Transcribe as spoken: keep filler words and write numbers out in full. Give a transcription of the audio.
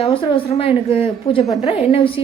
அவசர அவசரமாக எனக்கு பூஜை பண்ணுற, என்ன விஷயம்?